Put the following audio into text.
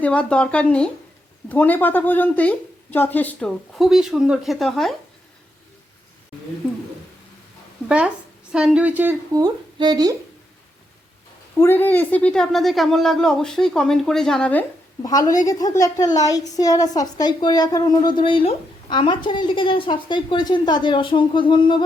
দেওয়ার দরকার নেই, ধনে পাতা পর্যন্তই যথেষ্ট, খুবই সুন্দর খেতে হয়। ব্যাস, স্যান্ডউইচের পুর রেডি। পুরের এই রেসিপিটা আপনাদের কেমন লাগলো অবশ্যই কমেন্ট করে জানাবেন। ভালো লেগে থাকলে একটা লাইক, শেয়ার আর সাবস্ক্রাইব করে রাখার অনুরোধ রইল। আমার চ্যানেলটিকে যারা সাবস্ক্রাইব করেছেন তাদের অসংখ্য ধন্যবাদ।